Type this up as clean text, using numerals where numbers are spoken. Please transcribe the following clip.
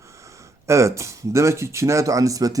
Evet. Demek ki kinayet an nispeti.